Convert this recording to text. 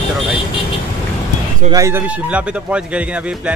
चलो guys. So guys अभी शिमला पे तो पहुंच गए, लेकिन अभी प्लान।